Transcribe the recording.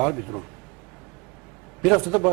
Ağır bir durum. Bir haftada.